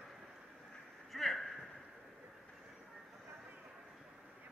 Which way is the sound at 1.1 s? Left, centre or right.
Centre.